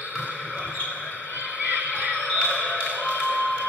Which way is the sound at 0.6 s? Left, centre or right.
Left.